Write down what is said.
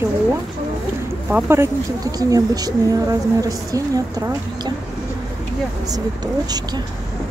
Папоротники вот такие необычные, разные растения, травки, цветочки.